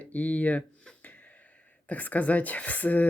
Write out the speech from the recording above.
І, так сказати,